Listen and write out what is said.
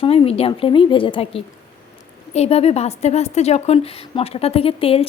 সময় মিডিয়াম ফ্লেমেই ভেজে থাকি। এইভাবে ভাজতে ভাজতে যখন মশলাটা থেকে তেল